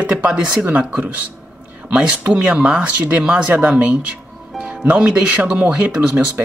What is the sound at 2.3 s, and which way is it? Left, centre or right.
Speech, centre.